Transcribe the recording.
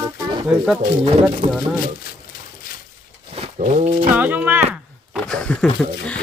Koj thim koj thim na. Chó trong mà.